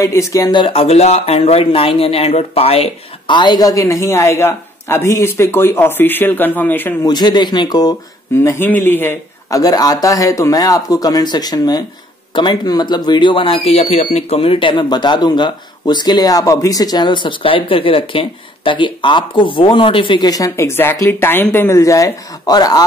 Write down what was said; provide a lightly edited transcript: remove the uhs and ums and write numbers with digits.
इसके अंदर अगला एंड्रॉइड 9 यानी एंड्रॉइड पाई आएगा कि नहीं आएगा, अभी इस पे कोई ऑफिशियल कंफर्मेशन मुझे देखने को नहीं मिली है। अगर आता है तो मैं आपको कमेंट सेक्शन में कमेंट मतलब वीडियो बना के या फिर अपनी कम्युनिटी टैब में बता दूंगा। उसके लिए आप अभी से चैनल सब्सक्राइब करके रखें ताकि आपको वो notification exactly time पे मिल जाए और आप।